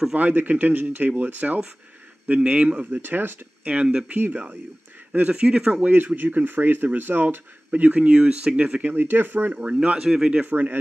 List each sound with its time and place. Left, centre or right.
0.1 s speech: right
2.9 s speech: right
3.6 s speech: centre
4.2 s speech: right
5.3 s speech: centre
5.7 s speech: right
8.8 s speech: right
9.5 s speech: right
9.9 s speech: centre
10.4 s speech: right